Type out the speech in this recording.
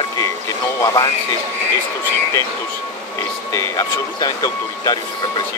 Que no avance estos intentos absolutamente autoritarios y represivos.